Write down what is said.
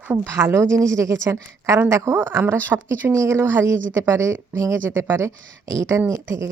খুব ভালো জিনিস রেখেছেন, কারণ দেখো আমরা সব কিছু নিয়ে গেলেও হারিয়ে যেতে পারে, ভেঙে যেতে পারে, এইটা নিয়ে থেকে।